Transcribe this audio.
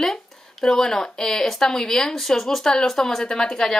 Pero bueno, está muy bien. Si os gustan los tomos de temática.